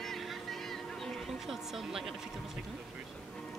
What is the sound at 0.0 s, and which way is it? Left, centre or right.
Vehicle, centre.